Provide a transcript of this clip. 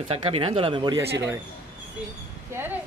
Están caminando la memoria de Siloé. Sí. ¿Quiere?